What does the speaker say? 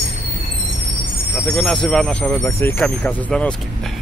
Dlatego nazywa nasza redakcja ich kamikadze Zdanowskim.